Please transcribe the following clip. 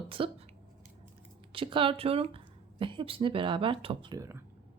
Batıp çıkartıyorum ve hepsini beraber topluyorum.